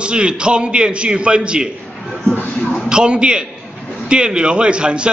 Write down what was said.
是通电去分解，通电电流会产生。